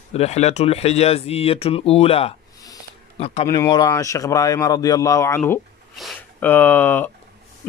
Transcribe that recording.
Rihlatul xijaziyatul ula, nga xam ne Mawlana Cheikh Ibrahima radiallahu anhu.